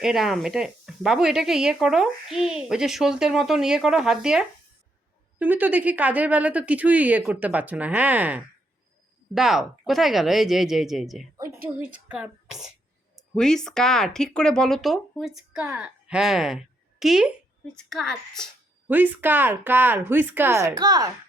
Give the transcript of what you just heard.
এ রাম, এটা বাবু, এটাকে ইয়ে করো। কি? ওই যে সলতের মতন ইয়ে করো হাত দিয়ে। তুমি তো দেখি কাজের বেলা তো কিছুই ইয়ে করতে পারছো না। হ্যাঁ, দাও, কোথায় গেল? এই যে, এই যে, এই যে, এই যে। ওই তো হুইস্কার। হুইস্কার, ঠিক করে বলো তো। হুইস্কার। হ্যাঁ, কি? হুইস্কার। হুইস্কার, কার হুইস্কার। হুইস্কার।